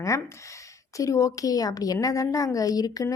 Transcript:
சரி ஓகே, அப்படி என்ன தாண்டா அங்கே இருக்குன்னு.